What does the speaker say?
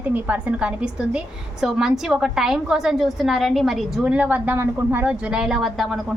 మీ person కనిపిస్తుంది. So మంచి ఒక టైం కోసం చూస్తున్నారండి. మరి జూన్లో వద్దాం అనుకుంటున్నారో, జూలైలో వద్దాం అనుకుంటున్నారో.